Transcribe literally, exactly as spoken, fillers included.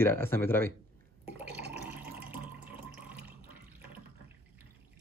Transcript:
Hasta me trabé.